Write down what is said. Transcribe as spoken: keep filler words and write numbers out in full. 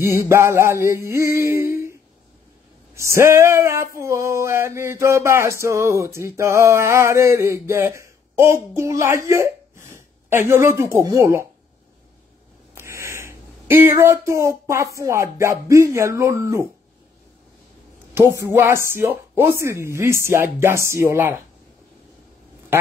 Ìgbàlà lèyí Séráfù o, ẹni tó bá sọ òtítọ́ arére jẹ. Ogun láyé ẹ̀yin olójú kò mú ò lọ. Irọ́ tó pa fún àdàbí yẹn ló lò tó fi wá sí ọ, ó sì rìlíìsì ajá sí ọ lára.